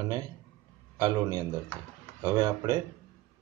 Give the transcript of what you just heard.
અને આલુની અંદરથી. હવે આપણે